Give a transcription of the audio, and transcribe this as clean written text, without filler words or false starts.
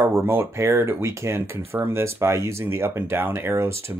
Remote paired, we can confirm this by using the up and down arrows to